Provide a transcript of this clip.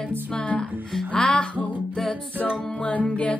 I hope that someone gets.